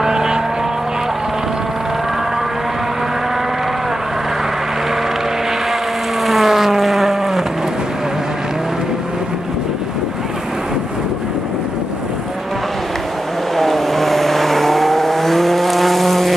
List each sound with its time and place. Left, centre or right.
0.0 s vehicle: right
6.2 s vehicle: centre
13.6 s vehicle: centre